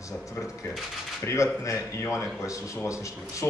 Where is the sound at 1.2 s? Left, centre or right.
Left.